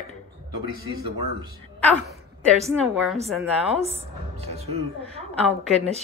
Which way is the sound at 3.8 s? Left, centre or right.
Centre.